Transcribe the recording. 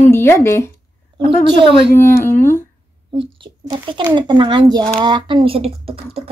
Dia deh. Aku lebih suka bajunya yang ini. Lucu. Tapi kan tenang aja, kan bisa ditukar-tukar.